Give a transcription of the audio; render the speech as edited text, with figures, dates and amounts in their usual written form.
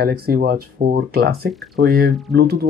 Galaxy Watch 4 Classic। तो ये Bluetooth.